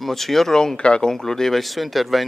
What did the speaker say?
Monsignor Ronca concludeva il suo intervento.